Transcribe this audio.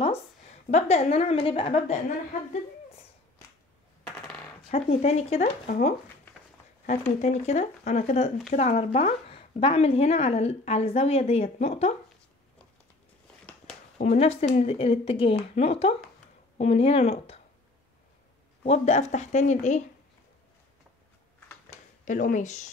خلاص ببدأ ان أنا اعمل إيه بقى؟ ببدأ ان أنا أحدد. هاتني تاني كده اهو، هاتني تاني كده، أنا كده كده على 4، بعمل هنا على الزاوية ديت نقطة، ومن نفس الاتجاه نقطة، ومن هنا نقطة، وابدأ افتح تاني الايه القماش.